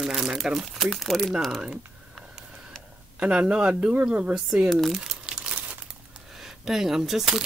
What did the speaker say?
I got them for $3.49. And I know I do remember seeing, dang, I'm just looking.